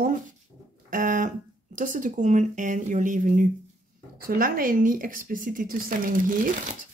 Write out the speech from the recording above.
Om tussen te komen in jouw leven nu. Zolang dat je niet expliciet die toestemming geeft,